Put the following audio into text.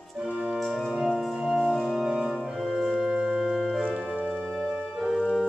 (no speech)